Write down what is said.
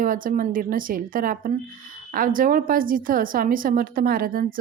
देवाचं मंदिर नसेल तर आपण जवळपास जिथं स्वामी समर्थ महाराजांचं.